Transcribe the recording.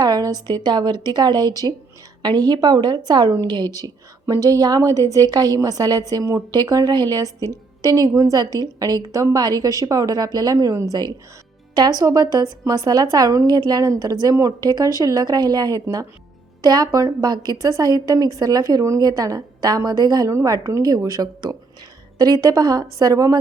चाळण असते त्यावरती काढायची आणि ही पावडर चाळून घ्यायची. म्हणजे यामध्ये जे काही मसाल्याचे मोठे कण राहिले असतील ते निघून जातील आणि एकदम बारीक अशी पावडर आपल्याला मिळून जाईल. त्यासोबतच मसाला चाळून घेतल्यानंतर जे मोठे कण शिल्लक राहिले आहेत ना, ते आपण बाकीचं साहित्य मिक्सरला फिरवून घेताना त्यामध्ये घालून वाटून घेऊ शकतो. तर इथे पहा, सर्व.